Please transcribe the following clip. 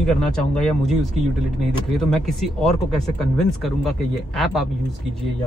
करना चाहूंगा या मुझे उसकी यूटिलिटी नहीं दिख रही है, तो मैं किसी और को कैसे कन्विंस करूंगा कि ये ऐप आप यूज कीजिए या।